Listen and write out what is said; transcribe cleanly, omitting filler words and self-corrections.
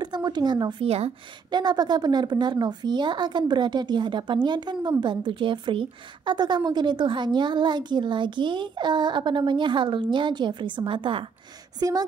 Bertemu dengan Novia, dan apakah benar-benar Novia akan berada di hadapannya dan membantu Jeffrey, ataukah mungkin itu hanya lagi-lagi halunya Jeffrey semata. Simak.